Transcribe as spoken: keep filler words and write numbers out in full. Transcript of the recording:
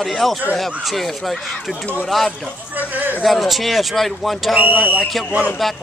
Else to have a chance, right, to do what I've done. I got a chance, right, at one time, right, I kept running back.